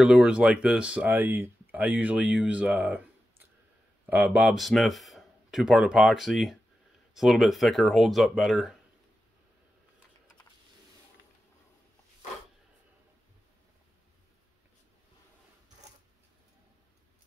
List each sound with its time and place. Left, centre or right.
0.0 s speech: centre
4.0 s speech: centre